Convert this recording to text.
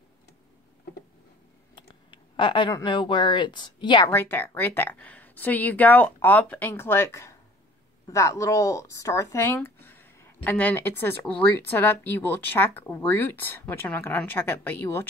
I don't know where it's, yeah, right there, right there. So you go up and click that little star thing, and then it says root setup. You will check root, which I'm not going to uncheck it, but you will